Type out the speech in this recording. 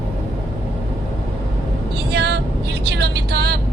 인역 1km 앞.